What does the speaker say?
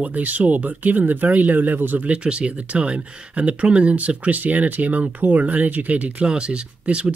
What they saw, but given the very low levels of literacy at the time and the prominence of Christianity among poor and uneducated classes, this would